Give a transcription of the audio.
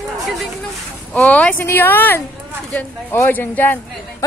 Galing nung. Oy, sino yun? Si Jan. Oy, dyan, dyan.